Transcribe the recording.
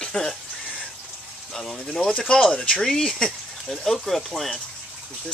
I don't even know what to call it. A tree? An okra plant.